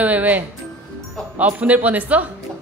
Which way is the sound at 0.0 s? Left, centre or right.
Right.